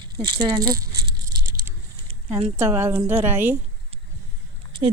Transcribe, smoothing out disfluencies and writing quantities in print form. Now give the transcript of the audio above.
ఇది చూడండి ఎంత బాగుందో రాయి.